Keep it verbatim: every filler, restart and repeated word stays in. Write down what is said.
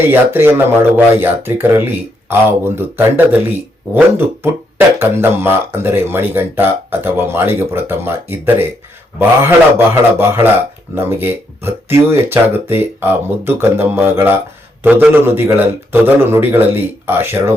ಯಾತ್ರೆಯನ್ನ ಮಾಡುವ ಯಾತ್ರಿಕರಲ್ಲಿ ಆ ಒಂದು ತಂಡದಲ್ಲಿ ಒಂದು ಪುಟ್ಟ ಕಂದಮ್ಮ, ಅಂದರೆ ಮಣಿಗಂಟ ಅಥವಾ ಮಾಳಿಗಪುರತಮ್ಮ ಇದ್ದರೆ ಬಹಳ ಬಹಳ ಬಹಳ ನಮಗೆ ಭಕ್ತಿಯೂ ಹೆಚ್ಚಾಗುತ್ತೆ. ಆ ಮುದ್ದು ಕಂದಮ್ಮಗಳ ತೊದಲು ನುಡಿಗಳಲ್ಲಿ ತೊದಲು ನುಡಿಗಳಲ್ಲಿ ಆ ಶರಣು.